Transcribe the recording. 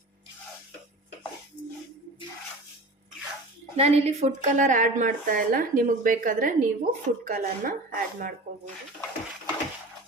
ನಾನಿಲ್ಲಿ food colour add ಮಾಡ್ತಾ ಇಲ್ಲ, ನಿಮಗೆ ಬೇಕಾದರೆ ನೀವು ಫುಡ್ ಕಲರ್ನ ಆ್ಯಡ್ ಮಾಡ್ಕೋಬೋದು.